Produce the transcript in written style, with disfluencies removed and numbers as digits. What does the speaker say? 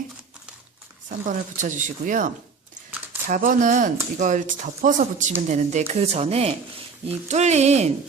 3번을 붙여주시고요. 4번은 이걸 덮어서 붙이면 되는데 그 전에 이 뚫린